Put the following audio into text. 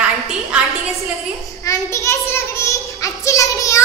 Aunty, aunty कैसी लग रही है? आंटी कैसी लग रही है? अच्छी लग रही है।